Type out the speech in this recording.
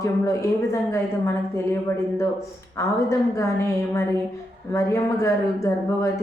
వాక్యంలో ఏ విధంగా అయితే మనకు తెలియబడిందో ఆ విధంగానే మరి మరియమ్మ గారు గర్భవతి.